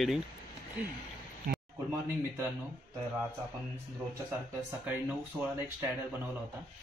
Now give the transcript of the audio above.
Good morning मित्रांनो. तर आज आपण रोजच्या सारखं सकाळी 9:16ला एक स्ट्रॅडल बनवला होता.